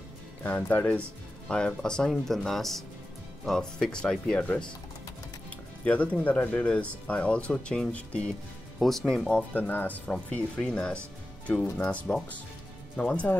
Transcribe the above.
And that is, I have assigned the NAS fixed IP address. The other thing that I did is I also changed the hostname of the NAS from FreeNAS to NASBox. Now once I